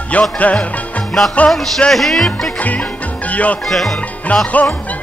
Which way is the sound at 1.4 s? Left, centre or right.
Left.